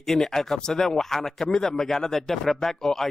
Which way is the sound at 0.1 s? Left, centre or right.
Centre.